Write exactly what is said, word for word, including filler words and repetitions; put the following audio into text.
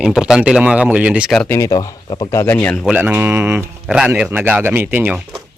Importante lang mga kamukil yung diskarte nito. Kapag ka ganyan, wala nang runner na gagamitin nyo.